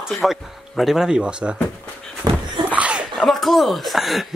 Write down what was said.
Ready whenever you are, sir. Am I close?